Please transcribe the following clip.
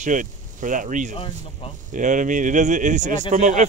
Should for that reason. All right, no problem. You know what I mean? It doesn't. It's